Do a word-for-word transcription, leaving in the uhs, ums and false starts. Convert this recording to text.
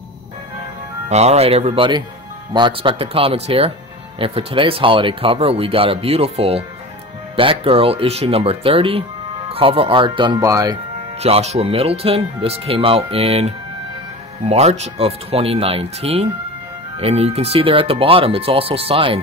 All right, everybody, Mark Spector Comics here, and for today's holiday cover, we got a beautiful Batgirl issue number thirty, cover art done by Joshua Middleton. This came out in March of twenty nineteen, and you can see there at the bottom, it's also signed.